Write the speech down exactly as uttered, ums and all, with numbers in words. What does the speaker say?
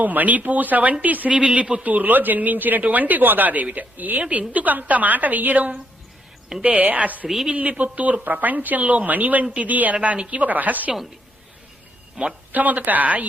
మణిపూస వంటి శ్రీవిల్లిపుత్తూరులో జన్మించినటువంటి గోదాదేవిట. ఏమిటి ఎందుకు అంత మాట వెయ్యడం అంటే, ఆ శ్రీవిల్లిపుత్తూరు ప్రపంచంలో మణి వంటిది అనడానికి ఒక రహస్యం ఉంది. మొట్టమొదట.